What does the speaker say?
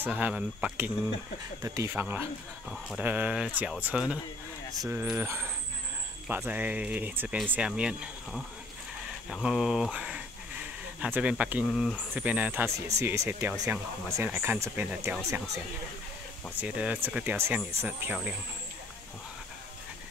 是他们 parking 的地方啦。哦，我的脚车呢是放在这边下面哦，然后它这边 parking 这边呢，它也是有一些雕像。我们先来看这边的雕像先，我觉得这个雕像也是很漂亮。